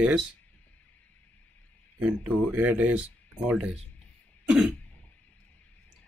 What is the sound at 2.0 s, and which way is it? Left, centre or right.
Speech, right.